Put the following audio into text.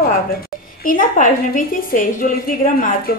Palavra. E na página 26 do livro de gramática,